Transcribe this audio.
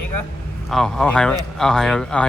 เอาให้